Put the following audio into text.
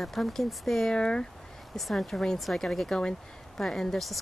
Pumpkins there. It's starting to rain, so I gotta get going. And there's a